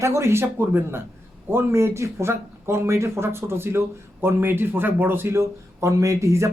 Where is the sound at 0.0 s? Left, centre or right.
Right.